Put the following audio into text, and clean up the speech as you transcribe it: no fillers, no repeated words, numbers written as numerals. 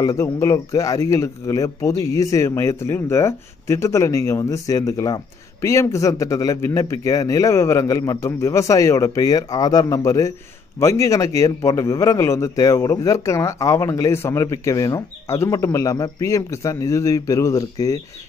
அல்லது உங்களுக்கு அருகில் இருக்கக்கூடிய பொது இ-சேவை மையத்திலையும் இந்த திட்டத்தில் நீங்கள் வந்து சேர்ந்துக்கலாம். PM Kisan திட்டத்தில் விண்ணப்பிக்க நில விவரங்கள் மற்றும் விவசாயியோட பெயர், ஆதார் நம்பரு, வங்கி கணக்கு எண் போன்ற விவரங்கள் வந்து தேவைப்படும். இதற்கான ஆவணங்களை சமர்ப்பிக்க வேணும். அது மட்டும் இல்லாமல் PM Kisan நிதியுதவி பெறுவதற்கு